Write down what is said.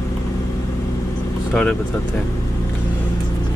सारे बताते हैं।